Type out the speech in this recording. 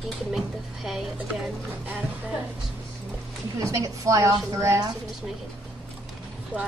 You can make the hay again, add effects. You can just make it fly off the raft. You can just make it fly.